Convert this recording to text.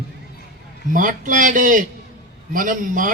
మాట్లాడే మనం.